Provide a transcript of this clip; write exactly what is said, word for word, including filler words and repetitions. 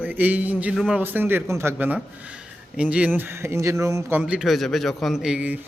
এই ইঞ্জিন রুমের অবস্থা কিন্তু এরকম থাকবে না। Engine engine room complete হয়ে যাবে যখন এই।